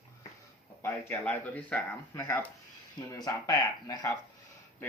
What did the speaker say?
ต่อไปแกะลายตัวที่3นะครับ1138นะครับ